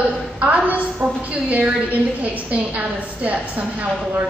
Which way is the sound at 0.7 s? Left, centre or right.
Right.